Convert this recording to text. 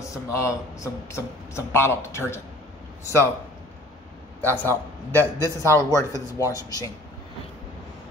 Some bottle detergent. So this is how it works for this washing machine.